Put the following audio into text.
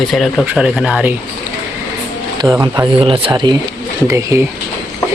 ওই সাইডে একটা আর এখানে হাড়ি। তো এখন পাখিগুলো ছাড়ি, দেখি।